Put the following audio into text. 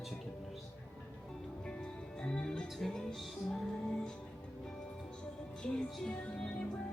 Çekebiliriz.